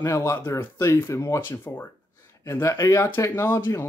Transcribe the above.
Now like they're a thief and watching for it. And that AI technology on